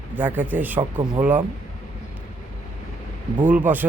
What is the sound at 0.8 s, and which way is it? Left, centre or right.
Speech, centre.